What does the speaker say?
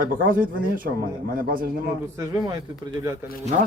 Хай показують вони, що в мене? У мене бази ж немає. Ну, то це ж ви маєте пред'являти, а не вони. Нас